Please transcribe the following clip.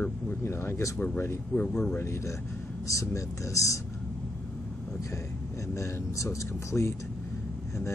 You know, I guess we're ready. We're ready to submit this. Okay, and then so it's complete, and then.